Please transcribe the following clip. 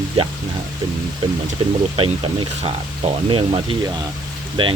หยักนะฮะเป็นเหมือนจะเป็นมโรเต็งแต่ไม่ขาดต่อเนื่องมาที่ แดง